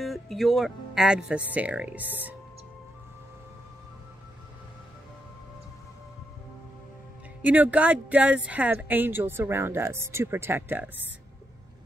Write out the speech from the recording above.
Your adversaries. You know, God does have angels around us to protect us.